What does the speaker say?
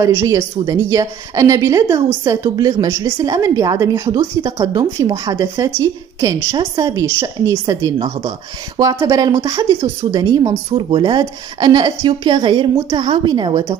الخارجية السودانية أن بلاده ستبلغ مجلس الأمن بعدم حدوث تقدم في محادثات كينشاسا بشأن سد النهضة. واعتبر المتحدث السوداني منصور بولاد أن أثيوبيا غير متعاونة.